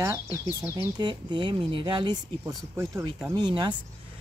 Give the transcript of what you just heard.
Especialmente de minerales y por supuesto vitaminas.